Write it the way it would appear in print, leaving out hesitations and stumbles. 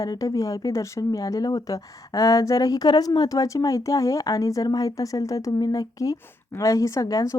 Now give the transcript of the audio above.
Direct VIP दर्शन मिळालेलं होतं. जर ही खरंच महत्त्वाची माहिती आहे आणि जर माहीत नसेल तर तुम्ही नक्की ही सगळ्यांसोबत.